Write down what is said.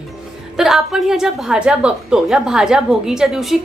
तर आपण ह्या ज्या भाज्या बघतो, ह्या भाज्या भोगीच्या दिवशी.